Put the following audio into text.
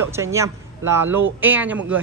Cho anh em là lô E nha mọi người.